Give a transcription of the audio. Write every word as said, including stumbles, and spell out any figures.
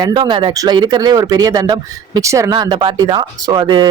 தண்டங்க அது. ஆக்சுவலாக இருக்கிறதுலே ஒரு பெரிய தண்டம் மிக்சர்னா அந்த பார்ட்டி தான். ஸோ அது.